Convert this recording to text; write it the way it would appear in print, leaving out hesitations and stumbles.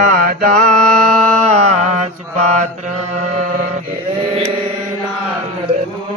राजा सुपात्र.